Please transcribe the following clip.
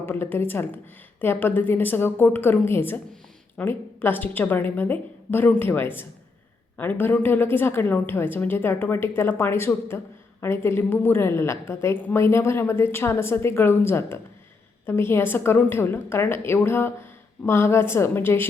वापरलं तरी चालतं. तर या पद्धतीने सगळं कोट करून घ्यायचं आणि प्लास्टिकच्या बरणीमध्ये भरून ठेवायचं. आणि भरून ठेवलं की झाकण लावून ठेवायचं, म्हणजे ते ऑटोमॅटिक त्याला पाणी सुटतं आणि ते लिंबू मुरायला लागतं. तर एक महिन्याभरामध्ये छान असं ते गळून जातं. तर मी हे असं करून ठेवलं, कारण एवढं महागाचं म्हणजे.